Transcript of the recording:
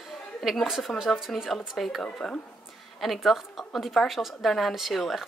En ik mocht ze van mezelf toen niet alle twee kopen. En ik dacht, want die paarse was daarna in de sale echt.